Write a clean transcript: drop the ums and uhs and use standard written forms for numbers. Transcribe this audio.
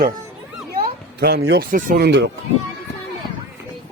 Yok. Tamam, yoksa sorun da yok.